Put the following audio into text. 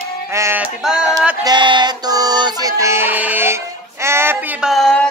Happy birthday to Siti. Happy birthday.